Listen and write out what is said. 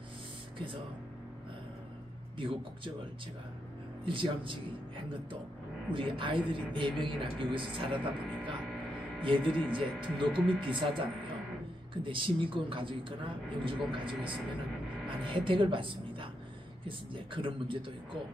그래서 미국 국적을 제가 일찌감치 한 것도 우리 아이들이 4명이나 미국에서 자라다 보니까 얘들이 이제 등록금이 비싸잖아요. 근데 시민권 가지고 있거나 영주권 가지고 있으면은 많은 혜택을 받습니다. 그래서 이제 그런 문제도 있고.